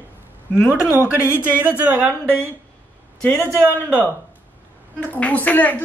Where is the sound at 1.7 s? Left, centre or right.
Right.